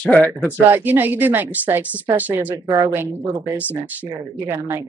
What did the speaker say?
Right. That's right. But you do make mistakes, especially as a growing little business. You're going to make